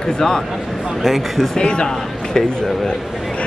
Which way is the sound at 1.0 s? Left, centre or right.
Centre.